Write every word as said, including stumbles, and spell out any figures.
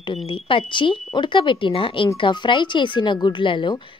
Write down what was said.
ఉంటుంది. పచ్చి, ఉడకబెట్టిన ఇంకా ఫ్రై చేసిన గుడ్లలో.